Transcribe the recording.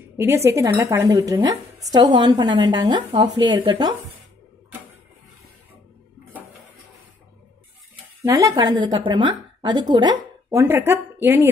இதையும் சேர்த்து நல்லா கலந்து விட்டுருங்க. ஸ்டவ் ஆன் பண்ண வேண்டாங்க, ஆஃப்லேயே இருக்கட்டும். நல்லா கலந்ததுக்கு அப்புறமா அது கூட 1.5 கப் இளநீர்.